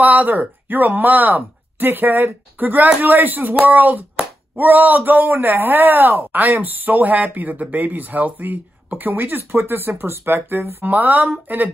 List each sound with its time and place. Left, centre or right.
0.0 s a woman's voice: right
10.8 s speech: right